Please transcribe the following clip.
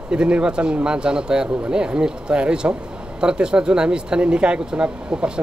यदि निर्वाचनमा जान तयार हो भने हामी तयारै छौँ, तर त्यसमा जुन हामी स्थानीय निकायको चुनावको प्रसङ्ग।